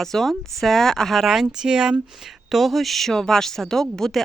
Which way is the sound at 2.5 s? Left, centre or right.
Centre.